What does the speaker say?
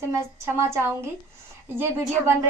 मैं क्षमा चाहूँगी। ये वीडियो बन।